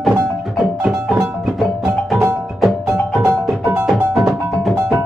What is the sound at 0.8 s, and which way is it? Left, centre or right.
Music, centre.